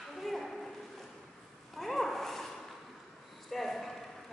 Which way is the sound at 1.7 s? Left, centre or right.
Centre.